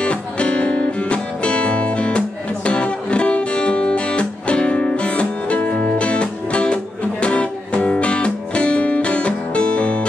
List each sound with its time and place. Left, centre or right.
0.0 s music: left